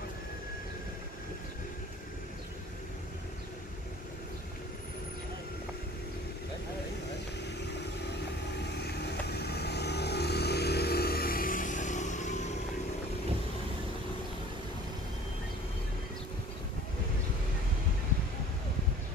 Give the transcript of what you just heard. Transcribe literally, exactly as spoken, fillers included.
(no speech)